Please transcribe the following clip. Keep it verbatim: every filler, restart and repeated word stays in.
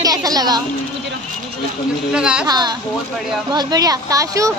कैसा लगा? हाँ बहुत बढ़िया, बहुत बढ़िया। ताशु।